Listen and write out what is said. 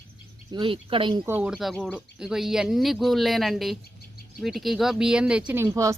ఇగో ఇక్కడ ఇంకో ఉడతగూడు. ఇగో ఇవన్నీ గూళ్ళేనండి. వీటికి ఇగో బియ్యం తెచ్చి నింపు.